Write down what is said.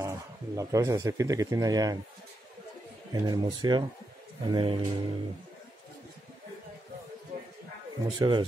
La cabeza de serpiente que tiene allá en el museo, en el Museo de las